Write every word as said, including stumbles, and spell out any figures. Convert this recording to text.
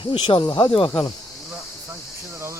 İnşallah. Hadi bakalım. Burada sanki bir şeyler alır.